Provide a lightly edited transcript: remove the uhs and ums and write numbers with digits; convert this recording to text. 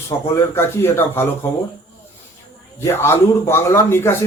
সকলের কাছেই এটা ভালো খবর যে আলুর বাংলার নিকাশি।